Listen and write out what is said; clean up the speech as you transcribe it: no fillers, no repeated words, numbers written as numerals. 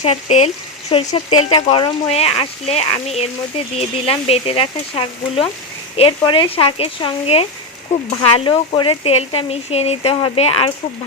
তেল। সরিষার তেলটা গরম হয়ে আসলে আমি এর মধ্যে দিয়ে দিলাম বেটে রাখা শাকগুলো। এরপরে শাকের সঙ্গে খুব ভালো করে তেলটা মিশিয়ে নিতে হবে আর খুব।